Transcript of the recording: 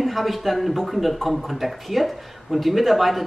Habe ich dann Booking.com kontaktiert und die Mitarbeiter